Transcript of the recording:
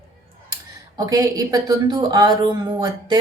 Okay, 21/6/32.